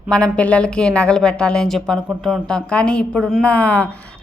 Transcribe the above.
మనం పిల్లలకి నగలు పెట్టాలి అని చెప్పి అనుకుంటూ ఉంటాం. కానీ ఇప్పుడున్న